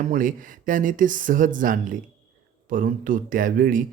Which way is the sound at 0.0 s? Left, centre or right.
Right.